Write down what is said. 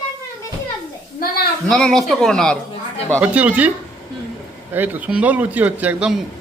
না না, নষ্ট করো না আর। বাহ, হচ্ছে লুচি, এই তো সুন্দর লুচি হচ্ছে একদম।